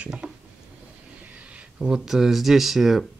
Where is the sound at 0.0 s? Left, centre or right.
Centre.